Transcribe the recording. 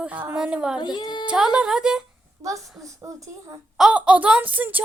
Nani vardı. Hayır. Çağlar hadi. Bas ultiyi ha. Aa, adamsın.